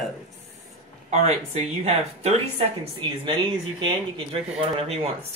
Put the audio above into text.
Alright, so you have 30 seconds to eat as many as you can. You can drink the water whenever you want.